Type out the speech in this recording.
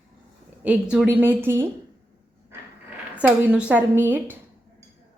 एक जुडी मेथी, चवीनुसार मीठ.